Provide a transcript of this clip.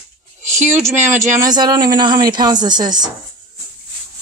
Huge mamma jammas. I don't even know how many pounds this is.